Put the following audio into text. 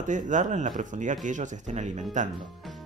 Darla en la profundidad que ellos estén alimentando.